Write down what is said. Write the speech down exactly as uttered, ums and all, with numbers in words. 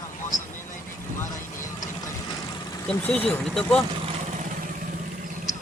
કેમ, શું શું એ તો કહો.